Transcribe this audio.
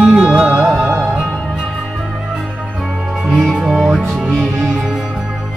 は命。